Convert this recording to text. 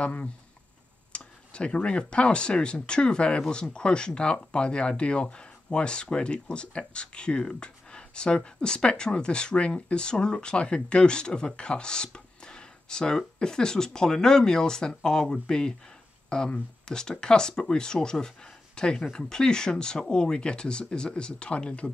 Take a ring of power series in two variables and quotient out by the ideal y squared equals x cubed. So the spectrum of this ring is sort of looks like a ghost of a cusp. So if this was polynomials, then R would be just a cusp, but we've sort of taken a completion, so all we get is a tiny little